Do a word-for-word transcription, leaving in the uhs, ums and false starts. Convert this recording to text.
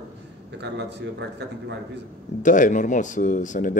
Pe care l-ați practicat în prima repriză? Da, e normal să, să ne dea.